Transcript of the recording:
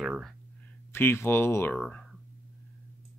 Or people or.